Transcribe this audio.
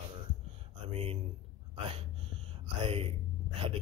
I mean, I had to